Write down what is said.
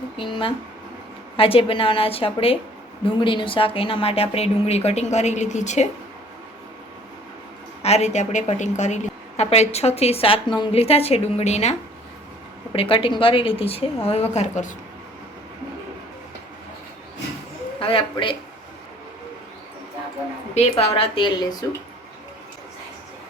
કુકિંગમાં આજે બનાવવાના છે આપણે ડુંગળીનું શાક. એના માટે આપણે ડુંગળી કટિંગ કરી લીધી છે. આ રીતે આપણે કટિંગ કરી લીધી. આપણે 6થી 7 નંગ લીધા છે ડુંગળીના, આપણે કટિંગ કરી લીધી છે. હવે વઘાર કરશું. હવે આપણે 2 પાવરા તેલ લેશું.